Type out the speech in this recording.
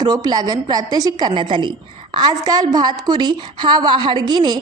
रोप लागण प्रात्यक्षिक करण्यात आली. आजकाल भातकुरी हा वाहडगीने.